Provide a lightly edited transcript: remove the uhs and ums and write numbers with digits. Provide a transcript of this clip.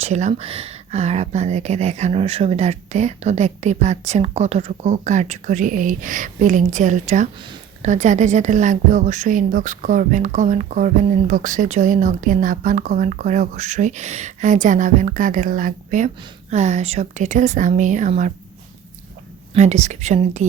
করছিলাম আর আপনাদেরকে দেখানোর সুবিধার্থে। তো দেখতেই পাচ্ছেন কতটুকু কার্যকরী এই পিলিং জেলটা। তো যাদের যাদের লাগবে অবশ্যই ইনবক্স করবেন, কমেন্ট করবেন ইনবক্সে। যদি নক দিয়ে না পান কমেন্ট করে অবশ্যই জানাবেন কাদের লাগবে। সব ডিটেলস আমি আমার ডিসক্রিপশনে দিয়ে।